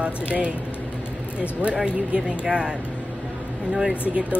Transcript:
Today is, what are you giving God in order to get those